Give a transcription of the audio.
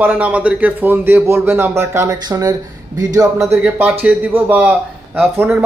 পারেন আমাদেরকে ফোন দিয়ে বলবেন, আমরা কানেকশনের ভিডিও আপনাদেরকে পাঠিয়ে দিব বা ফোনের।